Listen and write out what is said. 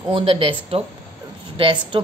On the desktop.